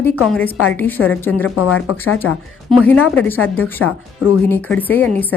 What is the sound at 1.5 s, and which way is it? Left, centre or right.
Speech, left.